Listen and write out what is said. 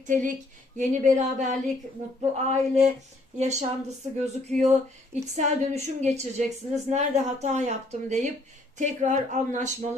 Birliktelik, yeni beraberlik, mutlu aile yaşantısı gözüküyor. İçsel dönüşüm geçireceksiniz. Nerede hata yaptım deyip tekrar anlaşmalı.